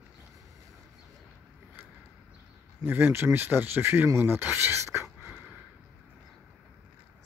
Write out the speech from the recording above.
Nie wiem, czy mi starczy filmu na to wszystko.